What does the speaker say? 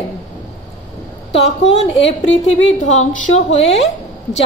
তখন এ পৃথিবী ধ্বংস হয়ে।